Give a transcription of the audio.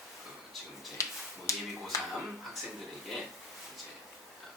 지금 이제 뭐 예비 고3 학생들에게 이제.